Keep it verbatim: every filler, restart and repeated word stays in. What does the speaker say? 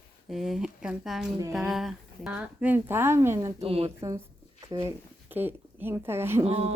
네, 감사합니다. 네. 선생님 다음에는 또 예. 무슨 그 게- 행사가 있는데?